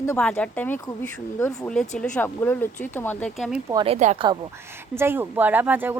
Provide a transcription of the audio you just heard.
কিন্তু ভাজার টাইমে খুবই সুন্দর ফুলেছিল সবগুলো লুচি, তোমাদেরকে আমি পরে দেখাবো। যাই হোক, বড়া ভাজাগুলো।